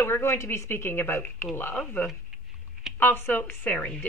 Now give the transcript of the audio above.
We're going to be speaking about love, also serendipity.